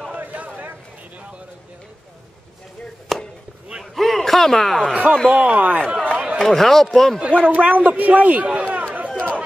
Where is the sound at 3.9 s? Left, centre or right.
Centre.